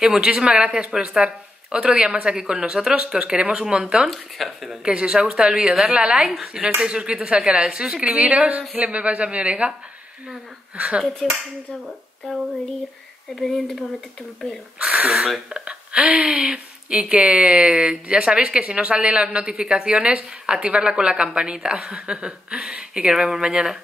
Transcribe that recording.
Y muchísimas gracias por estar otro día más aquí con nosotros, que os queremos un montón. ¿Qué hace la Que si os ha gustado el vídeo, darle a like. Si no estáis suscritos al canal, suscribiros. ¿Qué le me pasa a mi oreja? Nada, que estoy buscando el pendiente para meterte un pelo. Sí, hombre. Y que ya sabéis que si no salen las notificaciones, activarla con la campanita. Y que nos vemos mañana.